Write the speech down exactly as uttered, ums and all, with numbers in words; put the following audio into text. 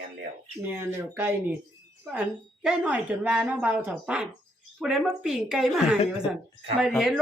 นแล้ว แม่นแล้วไก่นี่อันไก่น้อยจนว่าเนาะเบาเฒ่าป้านผู้ใดมาปิ้งไก่มาให้ว่าซั่น ครับ มาเห็น